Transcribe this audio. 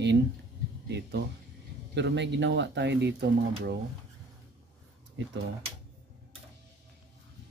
In dito. Pero may ginawa tayo dito, mga bro. Ito.